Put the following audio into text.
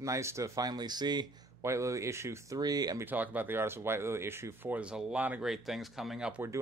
Nice to finally see White Lily issue 3, and we talk about the artist of White Lily issue 4. There's a lot of great things coming up. We're doing